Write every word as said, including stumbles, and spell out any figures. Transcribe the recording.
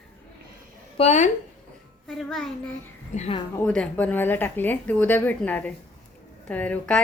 पण परवा येणार. हां, उद्या बनवायला टाकली आहे, ती उद्या भेटणार आहे. तर काय.